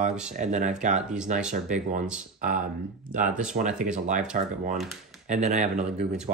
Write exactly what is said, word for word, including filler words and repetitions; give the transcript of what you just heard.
And then I've got these nicer big ones. Um, uh, this one I think is a live target one. And then I have another Googan Squad.